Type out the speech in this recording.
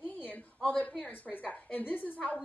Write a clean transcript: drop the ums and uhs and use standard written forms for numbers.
Depend on their parents, praise God. And this is how